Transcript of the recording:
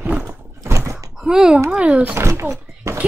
Who are those people?